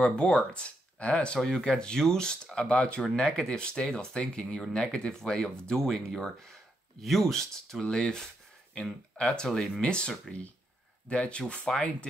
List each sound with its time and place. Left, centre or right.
0.0 s speech: left
1.4 s speech: centre
9.2 s speech: centre